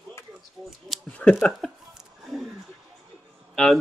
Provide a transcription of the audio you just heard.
I'm